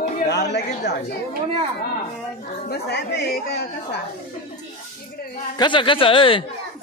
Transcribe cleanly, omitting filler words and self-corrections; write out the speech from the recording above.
लगेच झालं. बस आहे कसा? कसा कसा ए?